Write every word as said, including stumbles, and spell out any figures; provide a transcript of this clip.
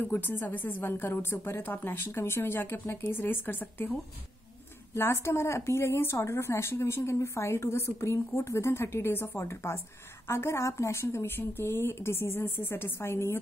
Goods and services one crore से ऊपर है तो आप नेशनल कमीशन में जाके अपना केस रेज कर सकते हो। लास्ट हमारा appeal against order of National Commission can be filed to the Supreme Court within thirty days of order pass. अगर आप नेशनल कमीशन के डिसीजन से सेटिस्फाई नहीं हो।